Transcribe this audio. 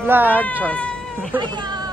Vlog! Chos.